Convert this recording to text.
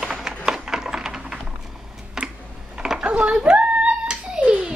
I'm going right here.